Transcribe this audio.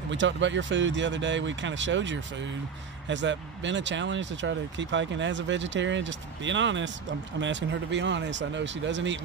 We talked about your food the other day. We kind of showed your food. Has that been a challenge to try to keep hiking as a vegetarian? Just being honest. I'm asking her to be honest. I know she doesn't eat